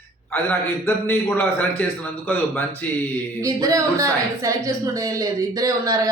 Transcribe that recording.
అది నాకు ఇద్దరిని కూడా సెలెక్ట్ చేసినందుకు అది మంచి ఇద్దరే ఉన్నారు, సెలెక్ట్ చేసుకుంటే ఏం లేదు, ఇద్దరే ఉన్నారు.